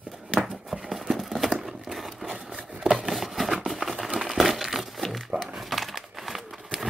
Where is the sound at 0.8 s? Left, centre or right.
Centre.